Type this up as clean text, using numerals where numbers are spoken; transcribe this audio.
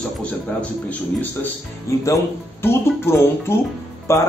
Aposentados e pensionistas. Então, tudo pronto para